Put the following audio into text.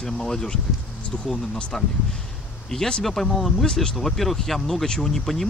Молодежи, как с духовным наставником. И я себя поймал на мысли, что, во-первых, я много чего не понимаю.